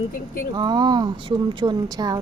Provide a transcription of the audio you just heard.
จริง อ๋อ ชุมชนชาว